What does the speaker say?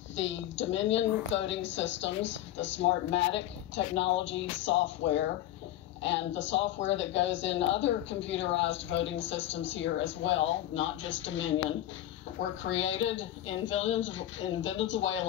The Dominion voting systems, the Smartmatic technology software, and the software that goes in other computerized voting systems here as well, not just Dominion, were created in Venezuela.